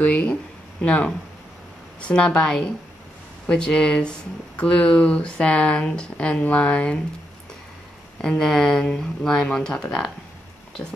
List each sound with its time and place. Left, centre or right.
0.0 s speech: centre
8.2 s speech: centre